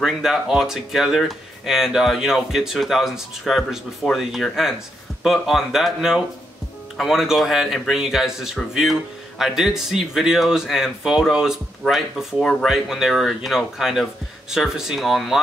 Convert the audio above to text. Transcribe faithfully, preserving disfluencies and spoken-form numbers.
Bring that all together and uh, you know, get to a thousand subscribers before the year ends. But on that note, I want to go ahead and bring you guys this review. I did see videos and photos right before, right when they were, you know, kind of surfacing online.